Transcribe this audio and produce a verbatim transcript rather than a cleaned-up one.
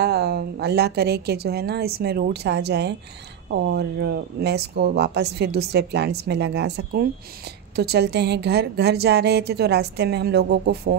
अल्लाह करे कि जो है ना इसमें रूट्स आ जाएं और मैं इसको वापस फिर दूसरे प्लांट्स में लगा सकूं। तो चलते हैं घर। घर जा रहे थे तो रास्ते में हम लोगों को फ़ोन।